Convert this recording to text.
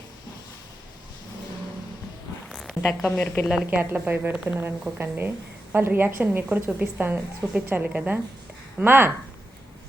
అక్క మీరు పిల్లలకి అట్లా భయపెడుతున్నారు అనుకోకండి, వాళ్ళ రియాక్షన్ మీకు కూడా చూపించాలి కదా అమ్మా.